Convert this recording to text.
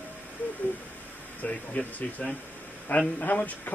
So you can get the 210. And how much